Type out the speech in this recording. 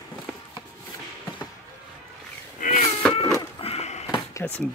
Got some